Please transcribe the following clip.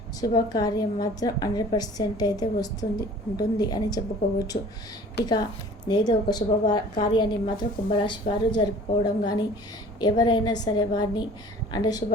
శుభకార్యం మాత్రం 100% అయితే వస్తుంది, ఉంటుంది అని చెప్పుకోవచ్చు. ఇక ఏదో ఒక శుభ కార్యాన్ని మాత్రం కుంభరాశి వారు జరుపుకోవడం కానీ, ఎవరైనా సరే వారిని అంటే శుభ.